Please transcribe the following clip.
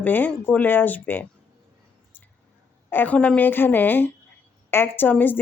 গলে আসবে। এখন আমি এখানে 1 চামচ।